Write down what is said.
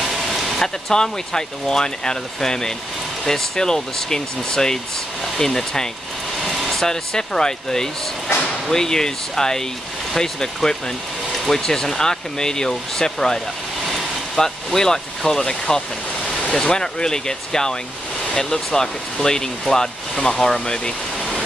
At the time we take the wine out of the ferment, there's still all the skins and seeds in the tank. So to separate these, we use a piece of equipment which is an archimedeal separator. But we like to call it a coffin, because when it really gets going, it looks like it's bleeding blood from a horror movie.